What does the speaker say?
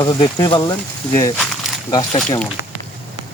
তো দেখতেই পারলেন যে গাছটা কেমন।